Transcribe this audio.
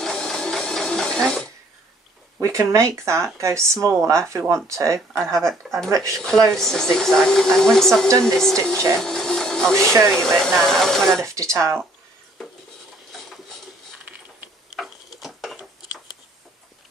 Okay, we can make that go smaller if we want to and have a much closer zigzag. And once I've done this stitching, I'll show you it now when I lift it out.